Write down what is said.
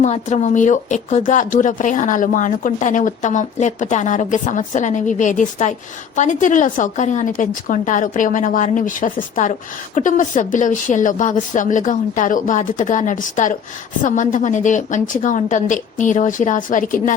మాత్రము మీరు ఎక్కువగా దూర ప్రయాణాలు మానుకుంటేనే ఉత్తమం. లేకపోతే అనారోగ్య సమస్యలు అనేవి వేధిస్తాయి. పనితీరులో సౌకర్యాన్ని పెంచుకుంటారు. ప్రియమైన వారిని విశ్వసిస్తారు. కుటుంబ సభ్యుల విషయంలో భాగస్వాములుగా ఉంటారు. బాధ్యతగా నడుస్తారు. సంబంధం అనేది మంచిగా ఉంటుంది. ఈ రోజు రాశి వారికి.